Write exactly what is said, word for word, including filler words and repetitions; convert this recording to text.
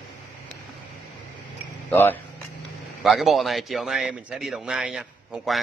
Rồi. Và cái bộ này chiều nay mình sẽ đi Đồng Nai nha. Hôm qua.